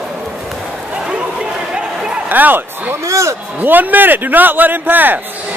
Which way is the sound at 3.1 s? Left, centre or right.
Right.